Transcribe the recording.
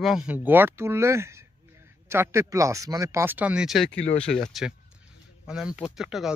এবং গড় তুললে 4টে প্লাস, মানে 5টার নিচে কিলো এসে যাচ্ছে। মানে আমি প্রত্যেকটা গাছ।